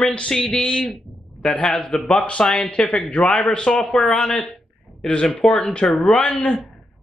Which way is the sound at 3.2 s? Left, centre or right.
Centre.